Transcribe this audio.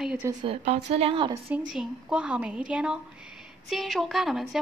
还有就是保持良好的心情，过好每一天哦。谢谢收看，我们下。